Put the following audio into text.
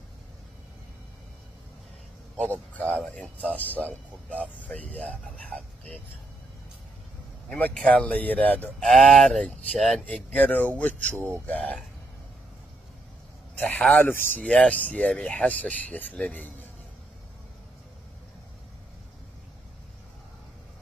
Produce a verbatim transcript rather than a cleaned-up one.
Qodobkaana intaasaan ku dhaafayaa. Alxaqiiqa, nimankaa la yidhaahdo Aaranjaan ee Garoowe joogaa taxaaluf siyaasiya bay Xasan Sheikh la leeyihiin.